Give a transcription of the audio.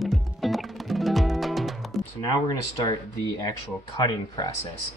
So now we're going to start the actual cutting process.